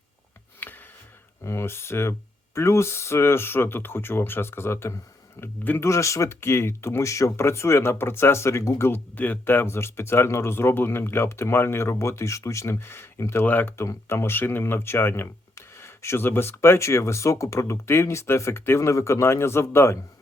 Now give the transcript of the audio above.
Ось. Плюс, що я тут хочу вам ще сказати? Він дуже швидкий, тому що працює на процесорі Google Tensor, спеціально розробленим для оптимальної роботи із штучним інтелектом та машинним навчанням, що забезпечує високу продуктивність та ефективне виконання завдань.